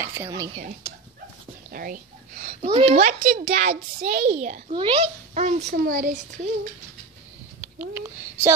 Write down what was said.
Filming him. Sorry. What did Dad say? Gloria earned some lettuce too. So.